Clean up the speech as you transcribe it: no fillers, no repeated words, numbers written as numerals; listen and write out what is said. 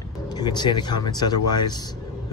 You can say in the comments otherwise.